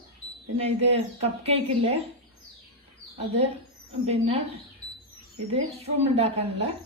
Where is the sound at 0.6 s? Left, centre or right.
Centre.